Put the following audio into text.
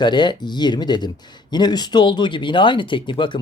Kare 20 dedim. Yine üstte olduğu gibi yine aynı teknik bakın.